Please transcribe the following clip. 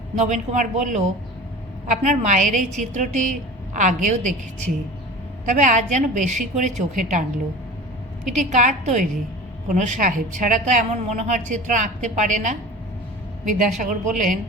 নবীন কুমার বলল, আপনার মায়ের এই চিত্রটি আগেও দেখেছি, তবে আজ যেন বেশি করে চোখে টানল। এটি কার তৈরি? কোনো সাহেব ছাড়া তো এমন মনোহর চিত্র আঁকতে পারে না। বিদ্যাসাগর বললেন,